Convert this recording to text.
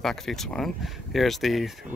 Bakfiets one. Here's the